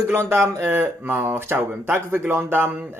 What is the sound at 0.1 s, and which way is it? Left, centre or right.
Speech, right.